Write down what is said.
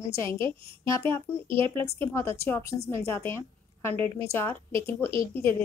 मिल जाएंगे। यहाँ पे आपको ईयर प्लग्स के बहुत अच्छे ऑप्शंस मिल जाते हैं, 100 में 4, लेकिन वो एक भी दे।